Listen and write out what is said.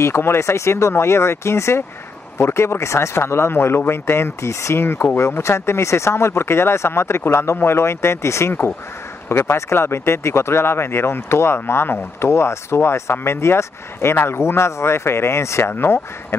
Y como le está diciendo, no hay R15. ¿Por qué? Porque están esperando las modelo 2025, weón. Mucha gente me dice: Samuel, ¿por qué ya las están matriculando modelo 2025? Lo que pasa es que las 2024 ya las vendieron todas, mano. Todas, todas están vendidas en algunas referencias, ¿no?